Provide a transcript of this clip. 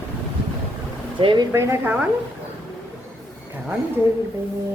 જયવીરભાઈને ખાવાનું ખાવાનું જયવીરભાઈને.